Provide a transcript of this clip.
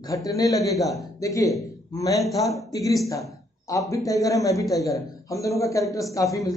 घटने लगेगा। देखिए मैं था टिग्रिस था, आप भी टाइगर है, मैं भी टाइगर है, हम दोनों का कैरेक्टर्स काफी मिलता।